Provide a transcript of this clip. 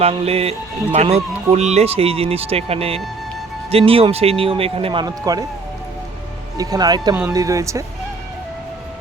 মানলে, মানত করলে সেই জিনিসটা এখানে যে নিয়ম, সেই নিয়মে এখানে মানত করে। এখানে আরেকটা মন্দির রয়েছে।